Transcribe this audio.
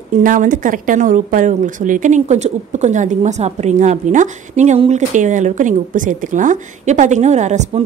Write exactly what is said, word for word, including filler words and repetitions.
நான் வந்து கரெக்டான ஒரு உப்பு அளவு உங்களுக்கு சொல்லியிருக்கேன். நீங்கள் கொஞ்சம் உப்பு கொஞ்சம் அதிகமாக சாப்பிட்றீங்க அப்படின்னா நீங்கள் உங்களுக்கு தேவையான அளவுக்கு நீங்கள் உப்பு சேர்த்துக்கலாம். இப்போ பார்த்தீங்கன்னா ஒரு அரை ஸ்பூன்.